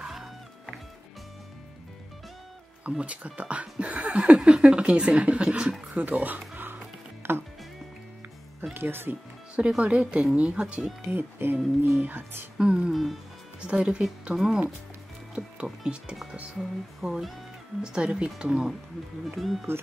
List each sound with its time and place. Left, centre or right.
0.0 s music: centre
2.9 s speech: centre
6.5 s music: right
7.2 s speech: right
8.7 s speech: right
9.6 s speech: centre
11.1 s speech: right
12.5 s speech: centre
12.9 s speech: centre
13.6 s speech: centre
16.5 s speech: centre
17.8 s speech: centre
19.2 s speech: centre